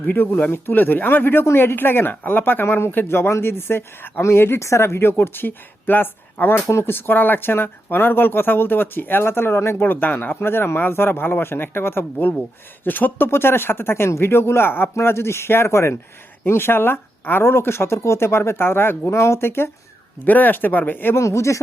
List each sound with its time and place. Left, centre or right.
0.0 s speech: left
4.2 s speech: left
4.6 s speech: left
9.8 s speech: left
19.0 s speech: left
20.2 s speech: left
21.1 s speech: left